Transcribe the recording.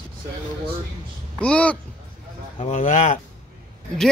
Similar work. Look! How about that?